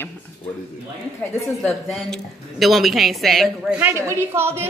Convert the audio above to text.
What is it? Okay, this is the Vin. The one we can't say. What do you call this?